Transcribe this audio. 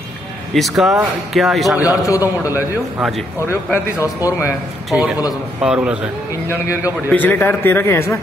इसका क्या हिसाब? 2014 मॉडल है जी। हाँ जी। और ये 35 हॉर्स पावर में है, पावर प्लस में। पावर प्लस है। इंजन गियर का बढ़िया। पिछले टायर 13 के हैं इसमें।